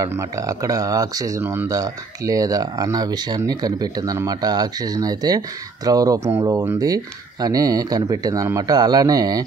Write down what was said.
అనమాట. అక్కడ ఆక్సిజన్ ఉందా లేదా అన్న విషయాన్ని కనిపెట్టిందనమాట. ఆక్సిజన్ అయితే ద్రవ రూపంలో ఉంది అని కనిపెట్టింది అనమాట. అలానే.